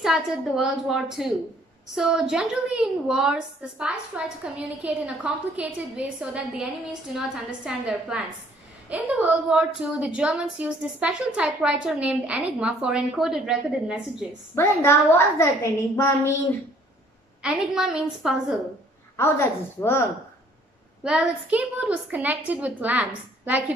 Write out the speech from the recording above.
Started the World War II. So generally in wars, the spies try to communicate in a complicated way so that the enemies do not understand their plans. In the World War II, the Germans used a special typewriter named Enigma for encoded recorded messages. Belinda, what does that Enigma mean? Enigma means puzzle. How does this work? Well, its keyboard was connected with lamps. Like